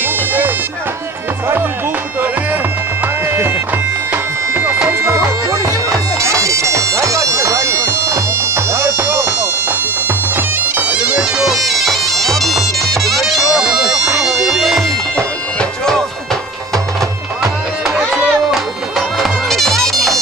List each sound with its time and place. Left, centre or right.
3.3 s music: right
4.8 s bagpipes: right
11.3 s bagpipes: centre
18.5 s bagpipes: centre